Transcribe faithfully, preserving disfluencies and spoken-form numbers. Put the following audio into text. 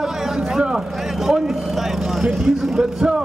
Für uns, für diesen Bezirk.